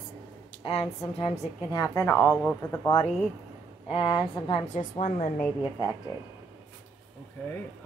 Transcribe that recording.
And sometimes it can happen all over the body, and sometimes just one limb may be affected. Okay.